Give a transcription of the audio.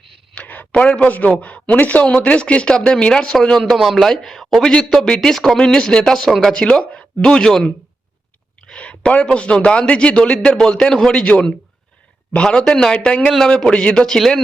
পরের প্রশ্ন, 1929 খ্রিস্টাব্দে মিরাট ষড়যন্ত্র মামলায় অভিযুক্ত ব্রিটিশ কমিউনিস্ট নেতার সংখ্যা ছিল দুজন। পরের প্রশ্ন, গান্ধীজি দলিতদের বলতেন হরিজন। ভারতের নাইটিঙ্গেল নামে পরিচিত ছিলেন।